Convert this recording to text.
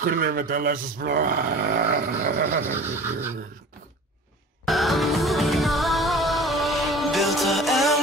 Built a.